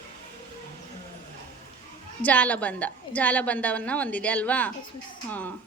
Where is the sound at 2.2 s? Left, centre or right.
Centre.